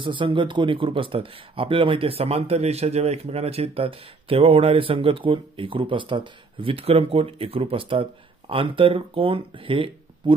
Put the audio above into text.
संगत कोन एकरूप असतात. आपल्याला माहिती आहे, समांतर रेषा जेव्हा एकमेकांना छेदतात तेव्हा होणारे संगत कोन एकरूप असतात, व्युत्क्रम कोन एकरूप असतात, आंतरकोन हे.